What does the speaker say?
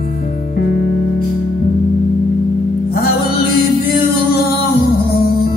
I will leave you alone.